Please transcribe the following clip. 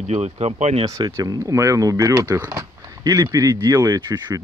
Делать компания с этим? Ну, наверное, уберет их или переделает чуть-чуть.